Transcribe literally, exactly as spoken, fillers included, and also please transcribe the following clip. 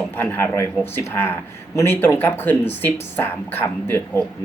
องพันห้าร้อยหกสิบห้า มื้อนี้ตรงกับขึ้น สิบสามค่ำเดือนหก